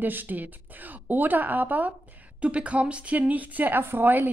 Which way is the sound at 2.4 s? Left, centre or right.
Right.